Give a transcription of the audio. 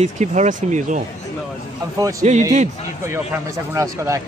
He's keep harassing me as well. No, I didn't. Unfortunately, Yeah, you did. You've got your cameras, everyone else got their